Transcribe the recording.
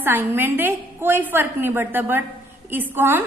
Assignment दे, कोई फर्क नहीं पड़ता, बट इसको हम।